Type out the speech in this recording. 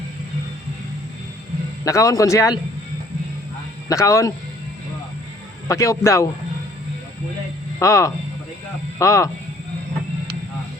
Naka-on, konsehal? Naka-on? Paki-off daw. Oh. Oh.